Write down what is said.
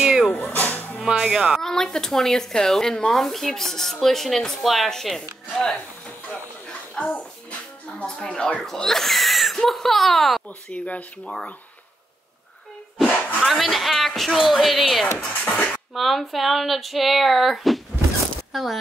Ew. My God. We're on like the 20th coat and Mom keeps splishing and splashing. What? Oh, I almost painted all your clothes. Mom! We'll see you guys tomorrow. I'm an actual idiot. Mom found a chair. Hello.